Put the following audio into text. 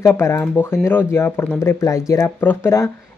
Para ambos géneros lleva por nombre Playera Próspera.